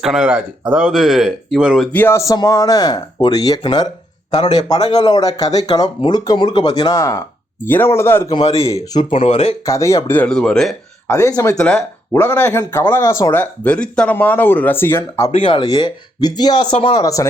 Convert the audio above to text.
கனகராஜ், அதாவது இவர் வித்தியாசமான ஒரு இயக்குனர். தன்னுடைய படங்களோட கதைக்களம் முழுக்க முழுக்க பார்த்தீங்கன்னா இரவில் தான் இருக்க மாதிரி ஷூட் பண்ணுவார். கதையை அப்படி தான் எழுதுவார். அதே சமயத்தில் உலகநாயகன் கமலஹாசனோட வெறித்தனமான ஒரு ரசிகன் அப்படிங்கிறாலேயே வித்தியாசமான ரசனை.